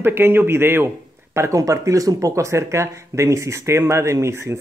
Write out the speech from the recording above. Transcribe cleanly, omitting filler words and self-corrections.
Un pequeño video para compartirles un poco acerca de mi sistema, de mis